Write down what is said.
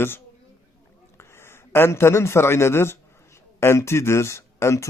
Entenin fer'i nedir? Entidir.